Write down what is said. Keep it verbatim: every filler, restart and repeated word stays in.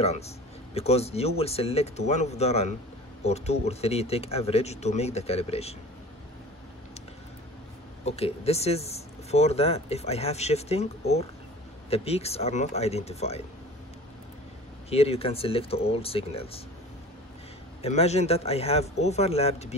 Runs, because you will select one of the run or two or three, take average to make the calibration. Okay, this is for the if I have shifting or the peaks are not identified. Here you can select all signals. Imagine that I have overlapped.